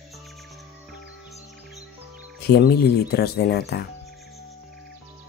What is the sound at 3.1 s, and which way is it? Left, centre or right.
Speech, left.